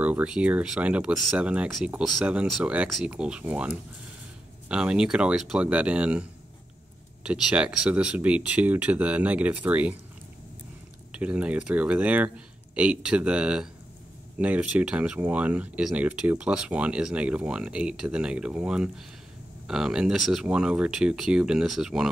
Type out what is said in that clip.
Over here, so I end up with 7x equals 7, so x equals 1. And you could always plug that in to check. So this would be 2 to the negative 3, 2 to the negative 3 over there, 8 to the negative 2 times 1 is negative 2, plus 1 is negative 1, 8 to the negative 1. And this is 1 over 2 cubed, and this is 1